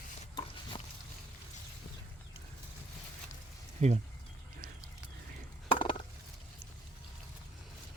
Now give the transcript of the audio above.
ఇదిగోండి.